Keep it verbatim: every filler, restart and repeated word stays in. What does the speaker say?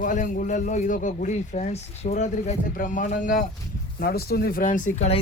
దేవాలయం గుళ్ళల్లో ఇది ఒక గుడి ఫ్రెండ్స్. శివరాత్రికి అయితే బ్రహ్మాండంగా నడుస్తుంది ఫ్రెండ్స్ ఇక్కడ.